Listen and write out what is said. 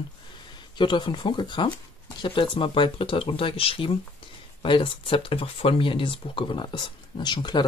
Jutta von Funkelkram. Ich habe da jetzt mal bei Britta drunter geschrieben, weil das Rezept einfach von mir in dieses Buch gewandert ist. Das ist schon klar,